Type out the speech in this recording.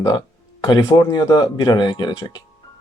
Kaliforniya'da bir araya gelecek.